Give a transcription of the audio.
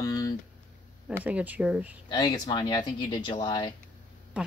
I think it's yours. I think it's mine, yeah. I think you did July.